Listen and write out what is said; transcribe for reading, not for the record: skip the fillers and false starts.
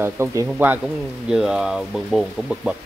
Câu chuyện hôm qua cũng vừa buồn buồn cũng bực bực.